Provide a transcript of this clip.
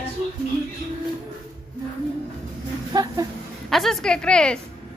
Asa si Kuya Chris?